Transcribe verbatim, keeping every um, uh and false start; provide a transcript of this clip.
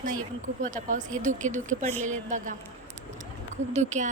नाही, पण खूप होता पाऊस. हे धुके धुके पडलेले आहेत बघा, खूप धुके.